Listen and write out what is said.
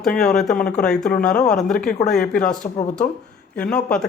ఎవరైతే మనకు రైతులు ఉన్నారో వారందరికీ కూడా ఏపీ రాష్ట్ర ప్రభుత్వం ఎన్నో పథకాలు.